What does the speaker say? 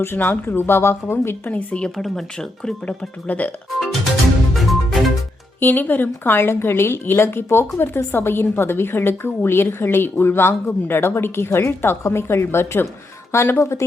104 ரூபாவாகவும் விற்பனை செய்யப்படும் என்று குறிப்பிடப்பட்டுள்ளது. இனிவரும் காலங்களில் இலங்கை போக்குவரத்து சபையின் பதவிகளுக்கு ஊழியர்களை உள்வாங்கும் நடவடிக்கைகள் தகமைகள் மற்றும் அனுபவத்தை